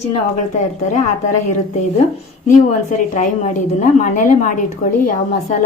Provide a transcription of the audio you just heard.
ಹೊಗಳ್ತಾ ಇರ್ತಾರೆ, ಆ ಥರ ಇರುತ್ತೆ ಇದು. ನೀವು ಒಂದ್ಸರಿ ಟ್ರೈ ಮಾಡಿ, ಇದನ್ನು ಮನೇಲೇ ಮಾಡಿ ಇಟ್ಕೊಳ್ಳಿ. ಯಾವ ಮಸಾಲ.